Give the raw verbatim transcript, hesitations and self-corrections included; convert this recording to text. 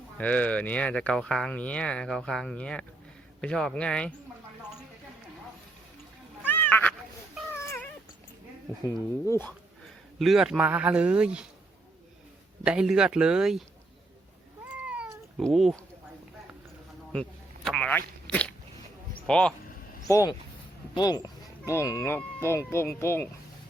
เออ เนี่ยจะเกาคางเนี้ยเกาคางเนี้ย ไม่ชอบไง โอ้โห เลือดมาเลย ได้เลือดเลย ดู ทำอะไร พอโป้ง โป้ง โป้ง โป้ง โป้ง โป้ง